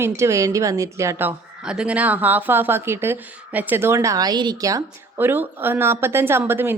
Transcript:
Minute വേണ്ടി വന്നിട്ടില്ല കേട്ടോ. അതിങ്ങനെ ഹാഫ് ഹാഫ് ആക്കിയിട്ട് വെച്ചതുകൊണ്ടായിരിക്കാം ഒരു 45-50 മിനിറ്റ്.